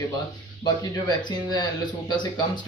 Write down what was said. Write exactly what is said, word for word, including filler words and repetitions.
के बाद। बाकी जो वैक्सीन हैं लसूटा से कम।